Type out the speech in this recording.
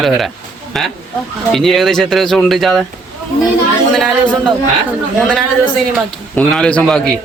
വരാം. ഇനി ഏകദേശം എത്ര ദിവസം ഉണ്ട് ജാഥ? 3-4 ദിവസം ഉണ്ടാവും. 3-4 ദിവസം ഇനി ബാക്കി. 3-4 ദിവസം ബാക്കി.